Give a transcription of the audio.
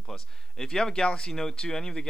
Plus. And if you have a Galaxy Note 2, any of the